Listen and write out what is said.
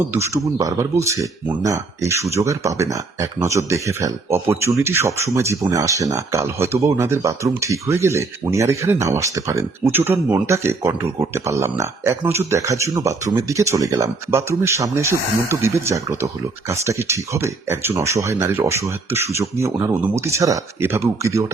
দুষ্টু মন বারবার বলছে, মুন্না, এই সুযোগ আর পাবে না, এক নজর দেখে ফেল। অপরচুনিটি সবসময় জীবনে আসে না। কাল হয়তোবা ওনাদের বাথরুম ঠিক হয়ে গেলে উনি আর এখানে নাও আসতে পারেন। উচটন মনটাকে কন্ট্রোল করতে পারলাম না। এক নজর দেখার জন্য বাথরুমের দিকে চলে গেলাম। বাথরুমের সামনে এসে ঘুমন্ত বিবেক জাগ্রত হলো। কাজটা কি ঠিক হবে? একজন অসহায় নারীর অসহায়ত্ব সুযোগ নিয়ে ওনার অনুমতি ছাড়া এভাবে উকি দেওয়াটা।